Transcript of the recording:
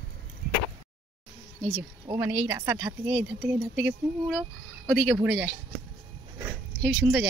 এই যে ও মানে এই রাস্তার ধার থেকে, এই ধার থেকে, এই ধার থেকে পুরো ওদিকে ভরে যায়। হেবি সুন্দর।